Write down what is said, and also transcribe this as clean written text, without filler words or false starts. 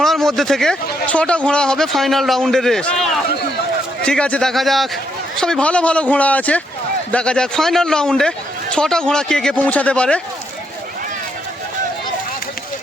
ঘোড়ার মধ্যে থেকে ছটা ঘোড়া হবে ফাইনাল রাউন্ডের রেস। ঠিক আছে, দেখা যাক, সবই ভালো ভালো ঘোড়া আছে। দেখা যাক ফাইনাল রাউন্ডে ছটা ঘোড়া কে কে পৌঁছাতে পারে।